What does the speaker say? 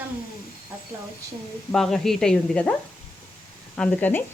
అట్లా వచ్చింది. బాగా హీట్ అయ్యి ఉంది కదా, అందుకని.